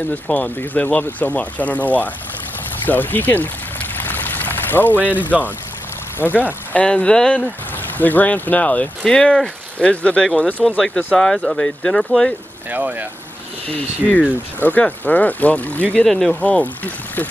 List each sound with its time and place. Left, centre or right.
0.1 s speech: centre
3.9 s pour: left
6.2 s speech: right
6.7 s speech: centre
7.7 s speech: left; by 12.4 s centre
12.7 s speech: right
13.7 s speech: centre
16.1 s speech: centre
16.3 s speech: centre